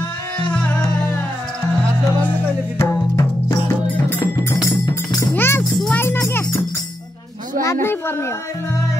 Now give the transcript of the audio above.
यहाँ सुहाइन क्या, नाच्नै पर्ने हो।